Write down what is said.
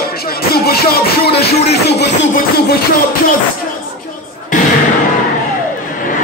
Super sharp shooter, shooting super, super, super sharp shots.